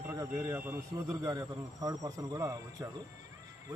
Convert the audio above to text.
వేరే అతను శివదుర్గ అనే అతను థర్డ్ పర్సన్ కూడా వచ్చారు.